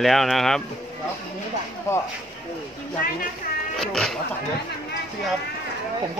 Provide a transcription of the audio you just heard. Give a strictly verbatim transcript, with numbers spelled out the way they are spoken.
แล้วนะครับ พ่อ อยากรู้ พี่ครับผม